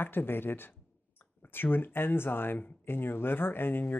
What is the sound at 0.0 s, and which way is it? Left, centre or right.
Speech, left.